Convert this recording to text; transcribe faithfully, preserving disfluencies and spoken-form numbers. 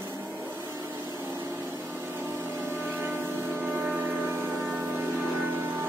(no speech)